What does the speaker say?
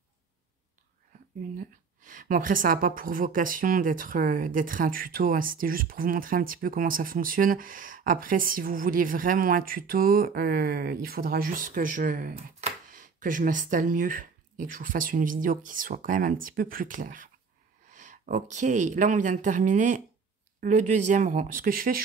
Une. Bon, après, ça n'a pas pour vocation d'être un tuto, hein. C'était juste pour vous montrer un petit peu comment ça fonctionne. Après, si vous voulez vraiment un tuto, il faudra juste que je m'installe mieux et que je vous fasse une vidéo qui soit quand même un petit peu plus claire. Ok, là, on vient de terminer le deuxième rang. Ce que je fais, je